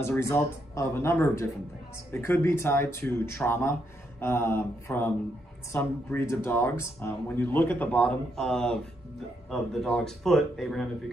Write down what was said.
As a result of a number of different things. It could be tied to trauma from some breeds of dogs. When you look at the bottom of the dog's foot, Abraham, if you